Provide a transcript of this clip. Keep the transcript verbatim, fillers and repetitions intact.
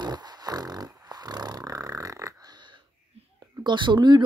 Gasolina.